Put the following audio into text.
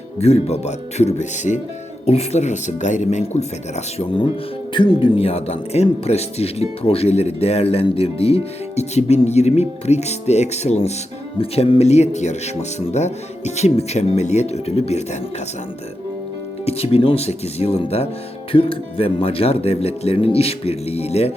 Gülbaba Türbesi, Uluslararası Gayrimenkul Federasyonu'nun tüm dünyadan en prestijli projeleri değerlendirdiği 2020 Prix d'Excellence Mükemmeliyet Yarışması'nda iki mükemmeliyet ödülü birden kazandı. 2018 yılında Türk ve Macar devletlerinin işbirliğiyle.